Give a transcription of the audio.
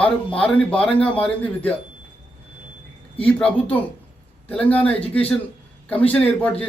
మారని భారంగా మారింది విద్య. ఈ ప్రభుత్వం తెలంగాణ ఎడ్యుకేషన్ కమిషన్ ఏర్పాటు చేసి.